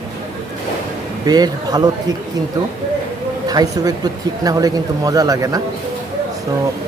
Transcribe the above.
বেশ ভালো থিক, কিন্তু থাই স্যুপ একটু থিক না হলে কিন্তু মজা লাগে না। সো।